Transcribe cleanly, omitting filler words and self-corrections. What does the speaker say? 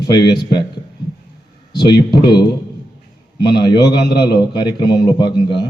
5 years back. So ఇప్పుడు మన యోగాంధ్రలో కార్యక్రమంలో భాగంగా.